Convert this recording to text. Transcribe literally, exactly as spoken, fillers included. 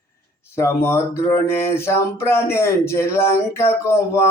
సముద్రుని సంప్రదించి లంకకు.